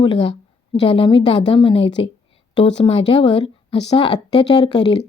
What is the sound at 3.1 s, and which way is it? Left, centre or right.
A woman's voice, centre.